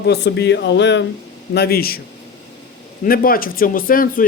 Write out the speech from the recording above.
собі, але навіщо? Не бачу в цьому сенсу.